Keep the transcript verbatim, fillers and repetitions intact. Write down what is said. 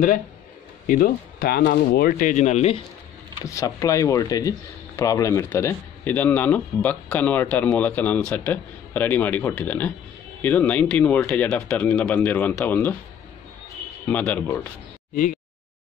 ಅಂದರೆ ಇದು ಪ್ಯಾನಲ್ ವೋಲ್ಟೇಜ್ನಲ್ಲಿ supply voltage problem ಇರ್ತದೆ. ಇದನ್ನು ನಾನು ಬಕ್ ಕನ್ವರ್ಟರ್ ಮೂಲಕ ನಾನು ಸೆಟ್ ರೆಡಿ ಮಾಡಿ ಕೊಟ್ಟಿದ್ದೇನೆ. ಇದು ನೈನ್ಟೀನ್ ವೋಲ್ಟೇಜ್ ಅಡಾಪ್ಟರ್ನಿಂದ ಬಂದಿರುವಂಥ ಒಂದು ಮದರ್ ಬೋರ್ಡ್. ಈಗ.